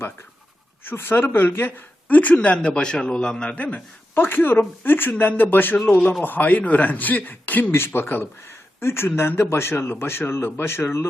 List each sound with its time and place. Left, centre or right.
0.9 s a woman's voice: left